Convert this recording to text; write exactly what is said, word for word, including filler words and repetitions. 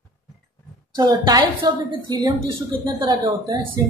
चलो, types of epithelium tissue कितने तरह के होते हैं?